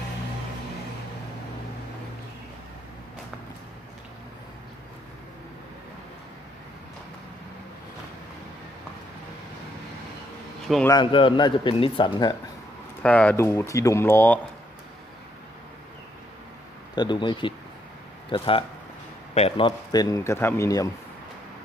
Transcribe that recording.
ช่วงล่างก็น่าจะเป็นนิสสันฮะ ถ้าดูที่ดุมล้อ ถ้าดูไม่ผิด กระทะ8น็อตเป็นกระทะมีเนียม